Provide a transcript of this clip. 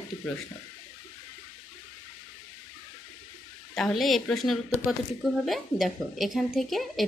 একটি প্রশ্ন। তাহলে এই প্রশ্নের উত্তর কতটুকু হবে? দেখো, এখান থেকে এই